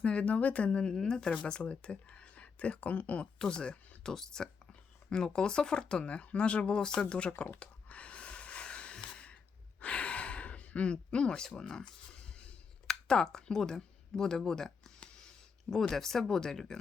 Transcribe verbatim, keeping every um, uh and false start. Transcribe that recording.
Не відновити, не, не треба злити. Тих, кому. О, тузи. Туз це. Ну, колесо фортуни. У нас же було все дуже круто. М, Ну, ось воно. Так, буде, буде, буде. Буде, все буде, любі.